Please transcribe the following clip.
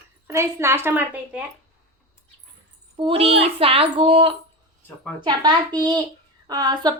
Friends, ನಾಷ್ಟ ಮಾಡ್ತೈತೆ. ಪೂರಿ, ಸಾಗು, ಚಪಾತಿ. ಚಪಾತಿ, ಸೊಪ್ಪು.